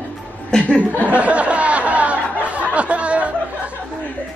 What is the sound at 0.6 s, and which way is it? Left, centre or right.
Speech, left.